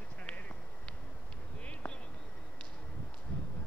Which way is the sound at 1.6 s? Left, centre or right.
Left.